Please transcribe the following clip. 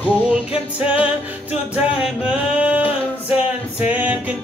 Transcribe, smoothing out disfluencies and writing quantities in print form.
Coal can turn to diamonds and sand can